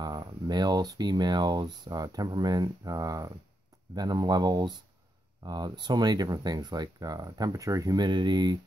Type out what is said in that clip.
Males, females, temperament, venom levels, so many different things like temperature, humidity.